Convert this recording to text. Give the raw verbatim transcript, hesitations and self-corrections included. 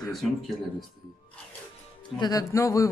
Если он в келлере стоит. Вот этот новый.